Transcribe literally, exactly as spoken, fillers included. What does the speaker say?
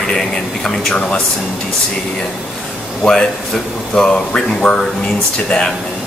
And becoming journalists in D C and what the, the written word means to them. And